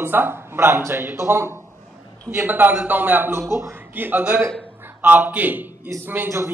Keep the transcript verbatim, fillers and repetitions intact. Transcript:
सा ब्रांच चाहिए। तो हम ये बता देता हूं मैं आप लोग को कि अगर आपके इसमें जो।